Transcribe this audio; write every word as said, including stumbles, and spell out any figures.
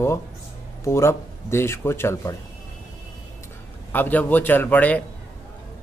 वो पूरब देश को चल पड़े। अब जब वो चल पड़े।